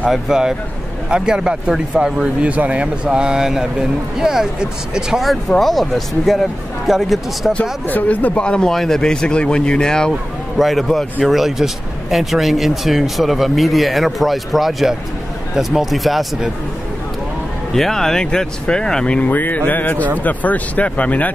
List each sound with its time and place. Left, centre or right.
0.1 s speech: centre
2.4 s speech: right
5.6 s speech: centre
7.8 s speech: left; by 10.1 s centre
10.6 s speech: centre
17.7 s speech: centre; by 21.3 s left